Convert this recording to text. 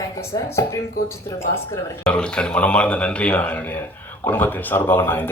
Thank you sir. Supreme court Thiru Bhaskar அவர்கள். அவர்களுக்கு மனமார்ந்த நன்றியை நான் என்னுடைய குடும்பத்தின் சார்பாக நான் இந்த